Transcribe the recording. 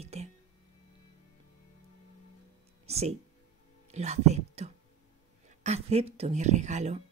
Sí, lo acepto. Acepto mi regalo.